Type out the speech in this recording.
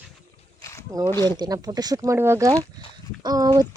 ನೋಡಿ ಅಂತೆ. ನಾವು ಫೋಟೋಶೂಟ್ ಮಾಡುವಾಗ ಅವತ್ತು.